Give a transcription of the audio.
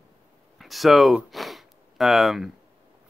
So,